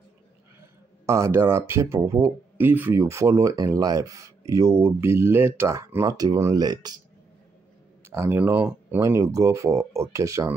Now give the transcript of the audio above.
There are people who, if you follow in life, you will be later, not even late. And when you go for occasion.